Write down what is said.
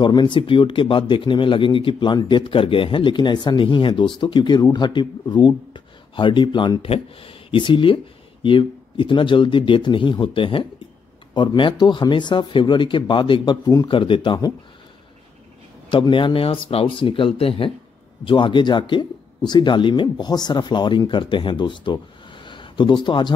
Dormancy period के बाद देखने में लगेंगे कि प्लांट डेथ कर गए हैं, लेकिन ऐसा नहीं है दोस्तों, क्योंकि root Hardy plant है, इसीलिए ये इतना जल्दी डेथ नहीं होते हैं। और मैं तो हमेशा फरवरी के बाद एक बार प्रून कर देता हूं, तब नया नया स्प्राउट्स निकलते हैं जो आगे जाके उसी डाली में बहुत सारा फ्लावरिंग करते हैं दोस्तों। तो दोस्तों आज